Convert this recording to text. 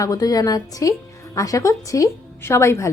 স্বাগত জানাচ্ছি। আশা করছি সবাই ভালো।